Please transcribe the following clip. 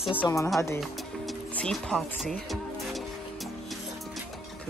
So someone had a tea party.